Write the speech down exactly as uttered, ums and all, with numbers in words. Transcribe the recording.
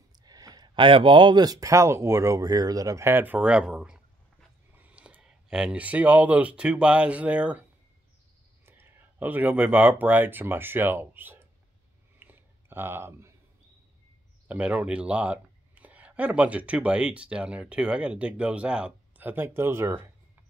I have all this pallet wood over here that I've had forever. And you see all those two bys there? Those are gonna be my uprights and my shelves. Um, I mean, I don't need a lot. I got a bunch of two by eights down there too. I gotta dig those out. I think those are